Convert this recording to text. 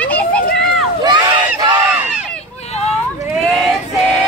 Grade.